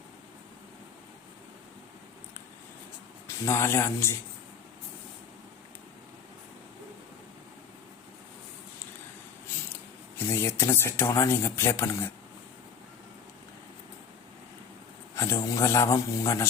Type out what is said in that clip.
4 5. இந்த எத்தனை செட் வேணால் நீங்கள் ப்ளே பண்ணுங்கள். அது உங்கள் லாபம், உங்கள் நஷ்டம்.